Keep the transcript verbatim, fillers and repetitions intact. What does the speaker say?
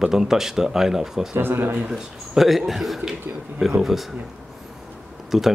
But don't touch the eye, lah, of course. Just on the eye. Hey. Okay, okay, okay, okay. Wait, hold first. Yeah. Two times.